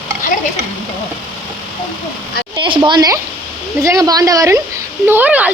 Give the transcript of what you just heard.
Taste బాగుందే? నిజంగా బాగుందా వరుణ్? నోరు.